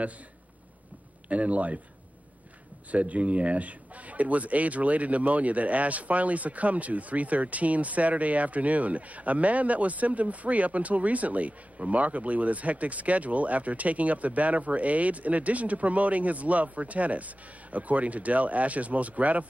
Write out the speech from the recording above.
And in life, said Jeannie Ashe. It was AIDS-related pneumonia that Ashe finally succumbed to 3:13 Saturday afternoon. A man that was symptom-free up until recently, remarkably with his hectic schedule after taking up the banner for AIDS in addition to promoting his love for tennis. According to Dell, Ashe's most gratifying